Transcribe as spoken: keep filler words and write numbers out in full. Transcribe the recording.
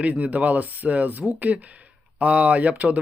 Різні давала с- е, звуки. А я почав.